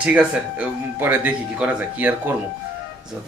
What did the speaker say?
ঠিক আছে, পরে দেখি কি করা যায়, কি আর করবো।